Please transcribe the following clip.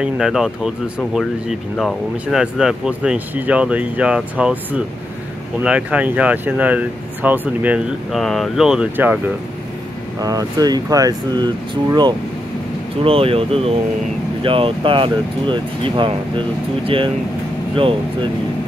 欢迎来到投资生活日记频道。我们现在是在波士顿西郊的一家超市，我们来看一下现在超市里面肉的价格。这一块是猪肉，猪肉有这种比较大的猪的蹄膀，就是猪肩肉，这里。